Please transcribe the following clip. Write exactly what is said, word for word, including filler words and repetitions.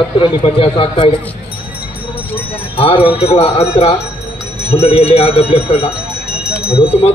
ಹತ್ತರಲ್ಲಿ ಪಂದ್ಯ ಸಾಗ್ತಾ ಇದೆ. ಆರು ಅಂಕಗಳ ಅಂತರ ಮುನ್ನಡೆಯಲ್ಲಿ R W F ತಂಡ. ಅದು ಉತ್ತಮ.